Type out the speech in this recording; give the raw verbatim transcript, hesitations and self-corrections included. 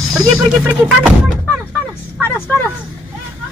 Pergi, pergi, pergi. Panas, panas, panas, panas, panas, panas.